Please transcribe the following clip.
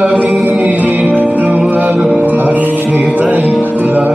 দিয়ে একটু আলো আসছে তাই।